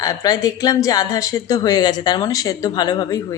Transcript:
আর প্রায় দেখলাম যে আধা সেদ্ধ হয়ে গেছে, তার মানে সেদ্ধ ভালোভাবেই হয়ে।